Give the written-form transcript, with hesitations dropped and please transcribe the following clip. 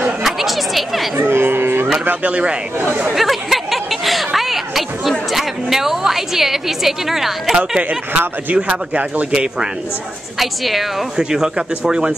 I think she's taken. What about Billy Ray? Billy Ray? I have no idea if he's taken or not. Okay, and how do you have a gaggle of gay friends? I do. Could you hook up this 41